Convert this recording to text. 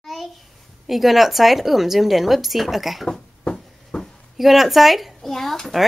Are you going outside? Ooh, I'm zoomed in. Whoopsie. Okay. You going outside? Yeah. All